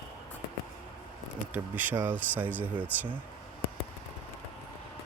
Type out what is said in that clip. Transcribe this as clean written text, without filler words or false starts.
একটা বিশাল সাইজে হয়েছে।